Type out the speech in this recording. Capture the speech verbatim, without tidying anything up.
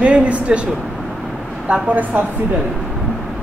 Main station, তারপরে subsidiary.